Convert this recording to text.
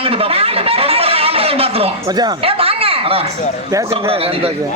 நாலு பேர். பொம்பளை ஆம்பளை பாத்துருவோம். மச்சான். ஏ வாங்க. அண்ணா, பேசுங்க.